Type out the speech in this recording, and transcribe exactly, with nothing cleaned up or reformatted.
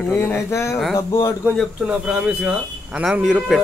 నేనైతే డబ్బు పట్టుకొని చెప్తున్నా ప్రామిస్ గా. అన్న మీరు.